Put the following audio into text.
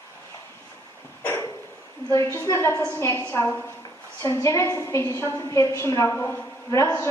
Do ojczyzny wracać nie chciał. W 1951 roku wraz z